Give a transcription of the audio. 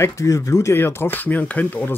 Wie viel Blut ihr hier drauf schmieren könnt oder